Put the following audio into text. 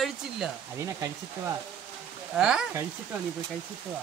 കഴിച്ചില്ല. അതിനെ കഴിച്ചിട്ട് വാ, കഴിച്ചിട്ട് വാ, നീ പോയി കഴിച്ചിട്ട് വാ.